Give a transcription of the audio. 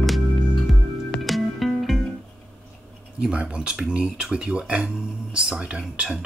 You might want to be neat with your ends. I don't tend